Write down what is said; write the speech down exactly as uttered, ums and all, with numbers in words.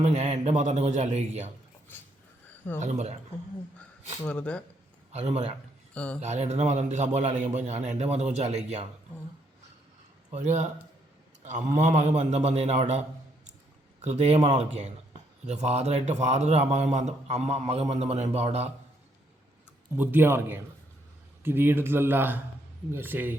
ഞാൻ എന്റെ മദറിനെ കുറിച്ച് ആലോചിക്കുക, അതും പറയാം. വെറുതെ. അതും പറയാം. ലാലേട്ടന്റെ മദറിന്റെ സംഭവം ആലോചിക്കുമ്പോൾ ഞാൻ എന്റെ മദറിനെ കുറിച്ച് ആലോചിക്കുകയാണ്. ഒരു അമ്മ മകൻ ബന്ധം വന്നു കഴിഞ്ഞാൽ അവിടെ ഹൃദയമാണ് വർക്ക് ചെയ്യുന്നത്. ഒരു ഫാദറായിട്ട് ഫാദർ മകൻ ബന്ധം, അമ്മ മകൻ ബന്ധം പറയുമ്പോൾ അവിടെ ബുദ്ധിയാണ് വർക്ക് ചെയ്യുന്നത്. കിരീടത്തിലല്ല ശരി.